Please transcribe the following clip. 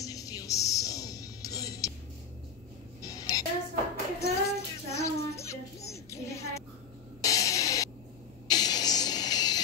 It feels so good. Just want your hugs, I want you.